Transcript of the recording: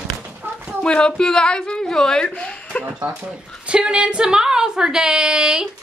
We hope you guys enjoyed. Tune in tomorrow for day.